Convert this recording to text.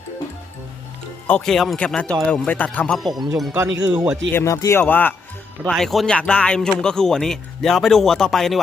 โอเคครับผมแคปหน้าจอเลยผมไปตัดทำภาพปกคุณผู้ชมก็นี่คือหัว GM นะครับที่แบบว่าหลายคนอยากได้คุณผู้ชมก็คือหัวนี้เดี๋ยวเราไปดูหัวต่อไปกันดีกว่า